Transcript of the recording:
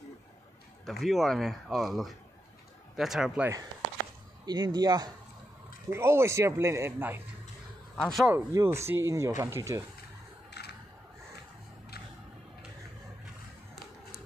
The view, I mean, oh look, that's airplane. In India, we always see airplane at night. I'm sure you'll see in your country too.